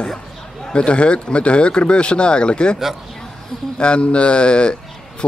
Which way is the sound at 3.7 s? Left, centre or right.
Left.